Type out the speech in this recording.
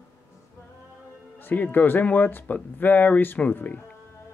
See, it goes inwards, but very smoothly.